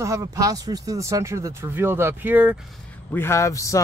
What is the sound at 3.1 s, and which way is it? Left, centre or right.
Speech, centre.